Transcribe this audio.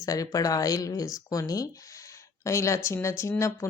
సరిపడా ఆయిల్ వేసుకొని ఇలా చిన్న చిన్న.